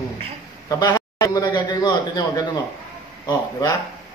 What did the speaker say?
Sa bahay mo na gagawin mo, tingnan mo, ganun mo. Oh, di ba?